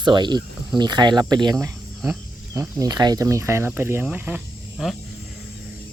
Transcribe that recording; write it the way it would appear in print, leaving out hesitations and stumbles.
สวยอีก มีใครรับไปเลี้ยงไหมฮะฮะมีใครจะมีใครรับไปเลี้ยงไหมฮะฮะ